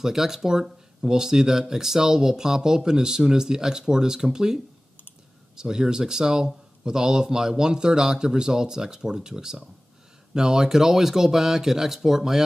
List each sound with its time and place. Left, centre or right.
0.0 s speech: centre
5.6 s speech: centre